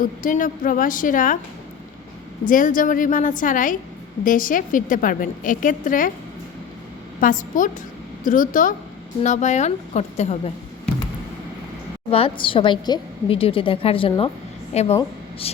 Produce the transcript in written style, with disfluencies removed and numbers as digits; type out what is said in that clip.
উত্তীর্ণ প্রবাসীরা জেল জরিমানা ছাড়াই দেশে ফিরতে পারবেন। এক্ষেত্রে পাসপোর্ট দ্রুত নবায়ন করতে হবে। ধন্যবাদ সবাইকে ভিডিওটি দেখার জন্য এবং।